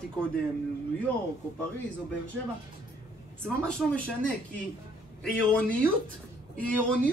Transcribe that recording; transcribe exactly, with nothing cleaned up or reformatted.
קודם, ניו יורק או פריז או באר שבע, זה ממש לא משנה, כי עירוניות היא עירוניות.